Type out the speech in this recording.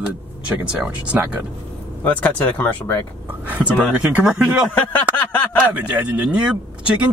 The chicken sandwich. It's not good. Let's cut to the commercial break. It's a Burger King commercial. Advertising the new chicken.